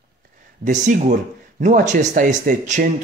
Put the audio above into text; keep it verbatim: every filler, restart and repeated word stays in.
Desigur, nu acesta este centrul.